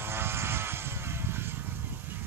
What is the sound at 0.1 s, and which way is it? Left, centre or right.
Vehicle, right.